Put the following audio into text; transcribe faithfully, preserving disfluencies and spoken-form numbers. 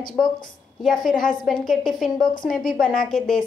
Box या फिर husband के टिफ़िन बॉक्स में भी बना के दे।